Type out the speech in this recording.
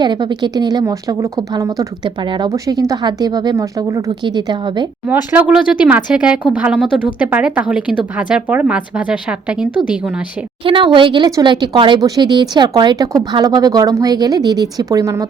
আর এভাবে কেটে নিলে মশলাগুলো খুব ভালো মতো ঢুকতে পারে। আর অবশ্যই কিন্তু হাত দিয়ে এভাবে মশলাগুলো ঢুকিয়ে দিতে হবে। মশলাগুলো যদি মাছের গায়ে খুব ভালো মতো ঢুকতে পারে তাহলে কিন্তু ভাজার পর মাছ ভাজার স্বাদটা কিন্তু দ্বিগুণ আসে। কেনা হয়ে গেলে চুলা একটি কড়াই বসিয়ে দিয়েছি। আর কড়াইটা খুব ভালোভাবে গরম হয়ে গেলে দিয়ে দিচ্ছি পরিমাণ মতো।